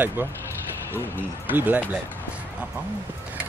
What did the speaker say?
Bro. Ooh, we black black. Uh-uh.